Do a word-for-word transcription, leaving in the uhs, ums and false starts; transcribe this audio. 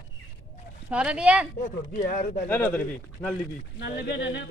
ধরে দিয়েন। এ তোর বিয়ে আর দালি। না ধরবি না লিবি। না লিবি।